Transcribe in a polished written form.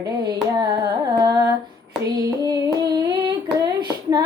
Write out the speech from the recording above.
Shri Krishna.